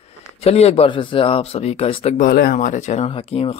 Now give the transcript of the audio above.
चलिए एक बार फिर से आप सभी का इस्तकबाल है हमारे चैनल हकीम।